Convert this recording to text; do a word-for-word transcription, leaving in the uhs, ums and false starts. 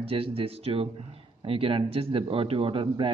Adjust this to, you can adjust the to water.